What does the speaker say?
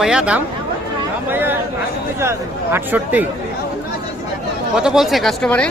ভাইয়া দাম 68। কত বলছে কাস্টমারে?